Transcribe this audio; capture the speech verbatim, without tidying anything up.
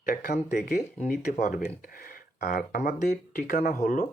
এখান থেকে নিতে পারবেন। আর আমাদের ঠিকানা হলো।